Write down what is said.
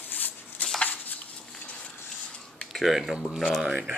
Okay, number 9.